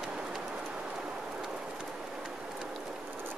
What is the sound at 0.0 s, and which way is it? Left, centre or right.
Train, centre.